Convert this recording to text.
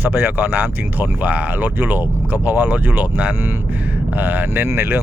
ทรัพยากรน้ำจึงทนกว่ารถยุโรป ก็เพราะว่ารถยุโรปนั้น เน้นในเรื่อง